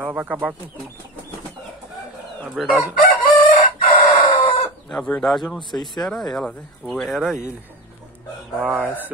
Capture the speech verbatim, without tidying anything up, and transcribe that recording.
Ela vai acabar com tudo. Na verdade, na verdade eu não sei se era ela, né? Ou era ele. Mas